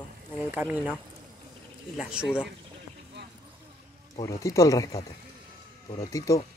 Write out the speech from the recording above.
En el camino y la ayudo. Porotito al rescate. Porotito.